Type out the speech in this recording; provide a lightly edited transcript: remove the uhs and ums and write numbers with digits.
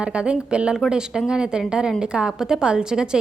కదా, ఇంక పిల్లలు కూడా ఇష్టంగానే తింటారండి. కాకపోతే పల్చగా.